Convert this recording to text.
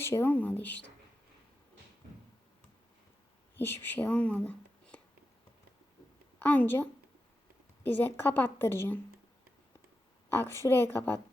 Şey olmadı işte. Hiçbir şey olmadı. Anca bize kapattıracağım. Bak şurayı kapat.